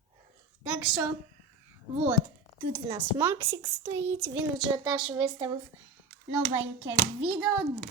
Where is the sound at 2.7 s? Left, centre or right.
Centre.